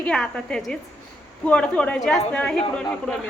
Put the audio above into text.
घ्या आता त्याचीच थोडं थोडं जास्त इकडून इकडून.